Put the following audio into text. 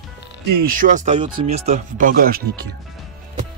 И еще остается место в багажнике.